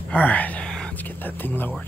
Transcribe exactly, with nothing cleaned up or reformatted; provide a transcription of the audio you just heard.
All right, let's get that thing lowered.